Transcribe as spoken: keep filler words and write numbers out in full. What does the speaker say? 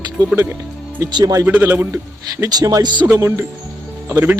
கூப்பிடுங்க. நிச்சயமாய் விடுதலை உண்டு, நிச்சயமாய் சுகம் உண்டு. அவர்.